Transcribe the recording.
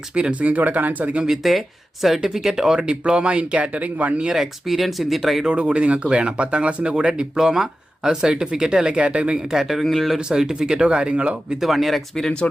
Experience നിങ്ങൾക്ക് ഇവിടെ കാണാൻ സാധിക്കും. With a certificate or diploma in catering, 1 year experience in the ട്രേഡോട് കൂടി നിങ്ങൾക്ക് വേണം. 10-ാം ക്ലാസ്സിന്റെ കൂടെ ഡിപ്ലോമ, അത് സർട്ടിഫിക്കറ്റ് അല്ലെങ്കിൽ കാറ്ററിംഗിലുള്ള ഒരു സർട്ടിഫിക്കറ്റോ കാര്യങ്ങളോ വിത്ത് 1 ഇയർ എക്സ്പീരിയൻസോട്.